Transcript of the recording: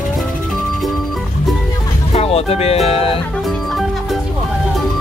看我这边。